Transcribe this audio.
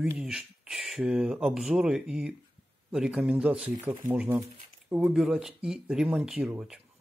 Увидеть обзоры и рекомендации, как можно выбирать и ремонтировать.